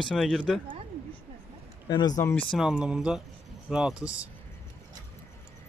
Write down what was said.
Misine girdi. En azından misina anlamında rahatız.